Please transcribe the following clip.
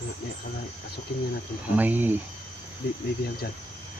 Pasukin nga natin. May May bihag dyan.